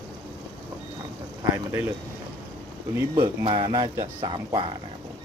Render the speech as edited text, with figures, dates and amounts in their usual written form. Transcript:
สอบถามทักทายมาได้เลยนะครับตัวนี้เบิกมาน่าจะ3กว่านะครับผม